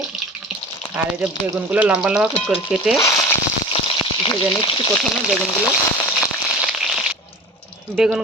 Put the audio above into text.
আর এই যে বেগুনগুলো লম্বা লম্বা করে কেটে ভেজে নিচ্ছি। প্রথমে বেগুনগুলো। বেগুন।